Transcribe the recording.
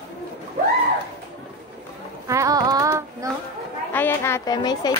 Ay, oo. No? Ayan ate, may size.